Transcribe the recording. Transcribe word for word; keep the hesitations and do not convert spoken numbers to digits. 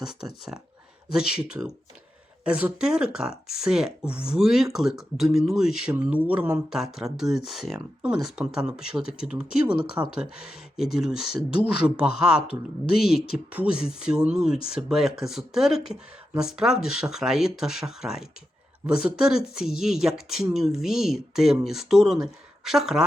Стаття. Зачитую. Езотерика – це виклик домінуючим нормам та традиціям. У мене спонтанно почали такі думки виникати, я ділюся, дуже багато людей, які позиціонують себе як езотерики, насправді шахраї та шахрайки. В езотериці є як тіньові темні сторони, шахрайства,